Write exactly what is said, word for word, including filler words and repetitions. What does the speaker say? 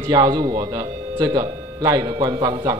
加入我的这个 LINE 的官方账。